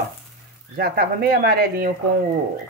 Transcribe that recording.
Já tava meio amarelinho com o